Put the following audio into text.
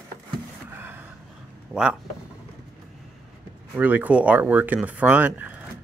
Wow. Really cool artwork in the front.